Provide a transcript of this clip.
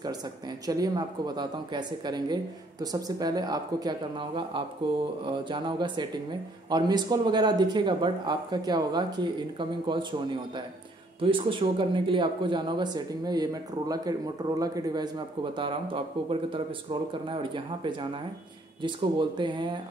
कर सकते हैं। चलिए मैं आपको बताता हूँ कैसे करेंगे। तो सबसे पहले आपको क्या करना होगा, आपको जाना होगा सेटिंग में, और मिस कॉल वगैरह दिखेगा बट आपका क्या होगा कि incoming call show नहीं होता है। तो इसको शो करने के लिए आपको जाना होगा सेटिंग में। ये मोटोरोला के डिवाइस में आपको बता रहा हूँ। तो आपको ऊपर की तरफ स्क्रॉल करना है और यहाँ पे जाना है जिसको बोलते हैं।